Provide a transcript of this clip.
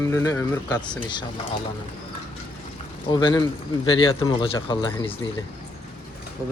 Ömrüne ömür katsın inşallah alanın. O benim veliahtım olacak Allah'ın izniyle. O.